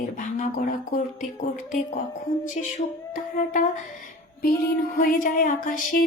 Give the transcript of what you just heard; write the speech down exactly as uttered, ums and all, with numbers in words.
ভাঙা গড়া করতে করতে কখন যে শুকতারাটা বিলীন হয়ে যায় আকাশে।